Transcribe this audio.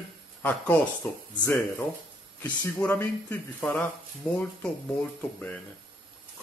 A costo zero, che sicuramente vi farà molto molto bene.